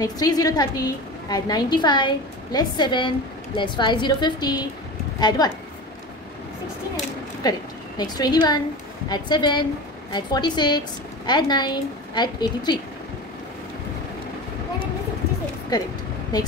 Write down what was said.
Next 30 30, add 95, less 7, less 50 50, add 1. 69. Correct. Next 21, add 7, add 46, add 9, add 83. 166. Correct. Next.